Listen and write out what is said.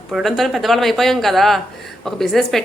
పుట్టడంతోనే పెద్దవాళ్ళం అయిపోయాం కదా. ఒక బిజినెస్.